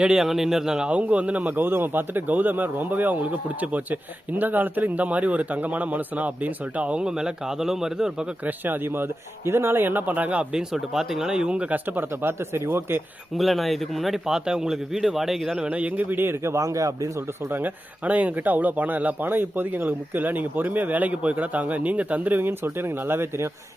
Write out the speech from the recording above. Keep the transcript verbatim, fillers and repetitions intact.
Lady அங்கே நின்று இருந்தாங்க. அவங்க வந்து நம்ம கௌதமை பார்த்துட்டு கௌதம ரொம்பவே அவங்களுக்கு பிடிச்சி போச்சு. இந்த காலத்தில் இந்த மாதிரி ஒரு தங்கமான மனுஷனா அப்படின்னு சொல்லிட்டு அவங்க மேலே காதலும் வருது, ஒரு பக்கம் க்ரஷ்ஷும் அதிகமாகுது. இதனால என்ன பண்ணுறாங்க அப்படின்னு சொல்லிட்டு பார்த்தீங்கன்னா, இவங்க கஷ்டப்படுறத பார்த்து சரி ஓகே, உங்களை நான் இதுக்கு முன்னாடி பார்த்தேன், உங்களுக்கு வீடு வாடகைக்கு தானே வேணும், எங்கள் வீடே இருக்குது வாங்க அப்படின்னு சொல்லிட்டு சொல்கிறாங்க. ஆனால் எங்ககிட்ட அவ்வளோ பணம் இல்லை, பணம் இப்போதைக்கு எங்களுக்கு முக்கியம் இல்லை, நீங்கள் பொறுமையாக வேலைக்கு போய் கூட தாங்க, நீங்கள் தந்துருவீங்கன்னு சொல்லிட்டு எனக்கு நல்லாவே தெரியும்.